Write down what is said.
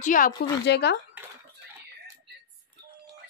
जी आपको मिल जाएगा।